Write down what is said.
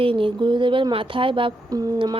গুরুদেবের মাথায় বা।